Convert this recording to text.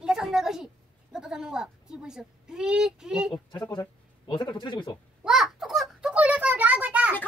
이게 섞는 것이. 이것도 섞는 거야. 뒤고 있어. 잘 섞어, 잘. 와, 색깔 더 진해지고 있어. 와, 초코 올렸어. 하고 있다.